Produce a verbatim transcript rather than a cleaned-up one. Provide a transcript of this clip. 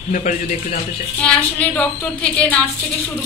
ব্যাপারে যদি একটু জানতে চাই। হ্যাঁ, আসলে ডক্টর থেকে নার্স থেকে শুরু।